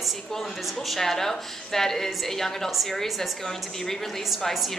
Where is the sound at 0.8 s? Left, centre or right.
Centre.